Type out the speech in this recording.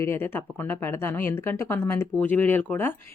Video అయితే తప్పకుండా పెడతాను. ఎందుకంటే కొంతమంది పూజ వీడియోలు కూడా